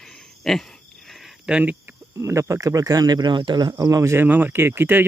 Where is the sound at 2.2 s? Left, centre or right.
Right.